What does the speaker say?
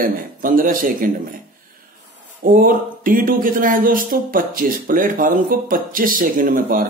में, 15 सेकंड में। और T2 कितना है दोस्तों? 25, प्लेटफार्म को 25 सेकंड में पार।